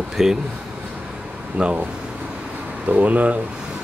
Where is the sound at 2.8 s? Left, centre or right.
Right.